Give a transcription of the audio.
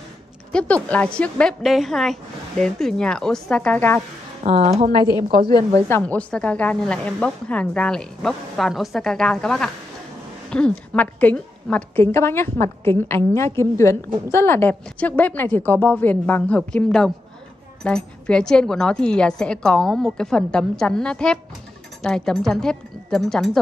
Tiếp tục là chiếc bếp D2 đến từ nhà Osaka Gas. Hôm nay thì em có duyên với dòng Osaka Gas nên là em bốc hàng ra lại bốc toàn Osaka Gas các bác ạ. Mặt kính các bác nhé, mặt kính ánh kim tuyến cũng rất là đẹp. Chiếc bếp này thì có bo viền bằng hợp kim đồng. Đây, phía trên của nó thì sẽ có một cái phần tấm chắn thép. Đây, tấm chắn thép, tấm chắn dầu.